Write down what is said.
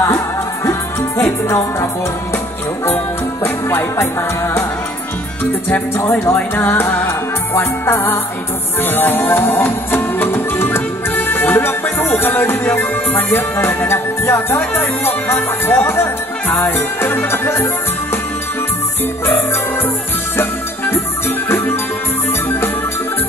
เห็นน้องระบงเอวองแกว่งไหวไปมา คือแชมป์ช้อยลอยหน้า ควันตาไอ้หนุ่มหล่อ เลือกไม่ถูกกันเลยทีเดียว มันเยอะเกินนะ อยากได้ใจหมวกขาดคอเนี่ย ใช่